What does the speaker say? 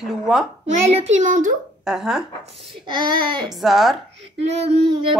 حلوة. Ouais, le piment doux. اها. بزار. Le